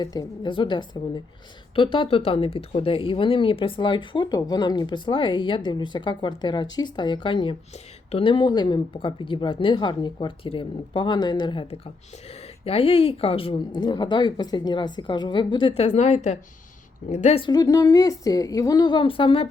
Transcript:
З Одеси вони. То та, то та не підходить. І вони мені присилають фото, вона мені присилає, і я дивлюся, яка квартира чиста, яка ні. То не могли ми поки підібрати, не гарні квартири, погана енергетика. А я їй кажу, нагадаю останній раз і кажу, ви будете, знаєте, десь в людному місці, і воно вам саме.